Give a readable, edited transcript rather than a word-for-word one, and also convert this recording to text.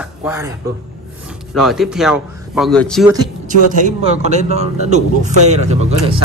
Quá đẹp luôn. Rồi tiếp theo, mọi người chưa thích, chưa thấy mà con đấy nó đã đủ độ phê rồi thì mọi người có thể.